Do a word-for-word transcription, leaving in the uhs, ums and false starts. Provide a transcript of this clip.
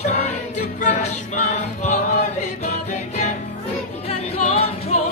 Trying to crash my party, but they can't get control.